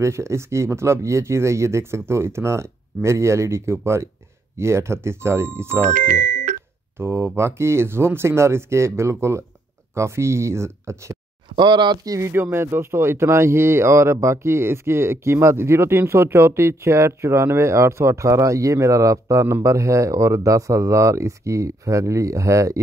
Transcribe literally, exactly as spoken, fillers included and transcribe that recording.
इसकी मतलब ये चीज़ है, ये देख सकते हो इतना मेरी L E D के ऊपर ये अठतीस चालीस इस तरह आती है। तो बाकी जूम सिग्नल इसके बिल्कुल काफ़ी अच्छे। और आज की वीडियो में दोस्तों इतना ही। और बाकी इसकी कीमत ज़ीरो तीन सौ चौंतीस छः चौरानवे आठ सौ अठारह ये मेरा राब्ता नंबर है और दस हज़ार इसकी फाइनली है।